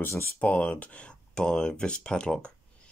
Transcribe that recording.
Was inspired by this padlock.